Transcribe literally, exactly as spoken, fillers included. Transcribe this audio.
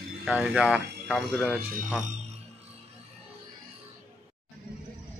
看一下他们这边的情况。